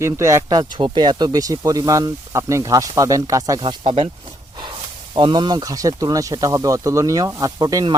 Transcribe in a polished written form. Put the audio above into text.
কিন্তু একটা ঝোপে এত বেশি পরিমাণ আপনি ঘাস পাবেন, কাঁচা ঘাস পাবেন, অন্যান্য ঘাসের তুলনায় সেটা হবে অতুলনীয়। আর প্রোটিন।